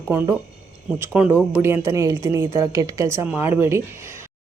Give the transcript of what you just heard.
ಮುಚ್ಕೊಂಡು ಹೋಗ್ಬಿಡಿ ಅಂತಲೇ ಹೇಳ್ತೀನಿ. ಈ ಥರ ಕೆಟ್ಟ ಕೆಲಸ ಮಾಡಬೇಡಿ.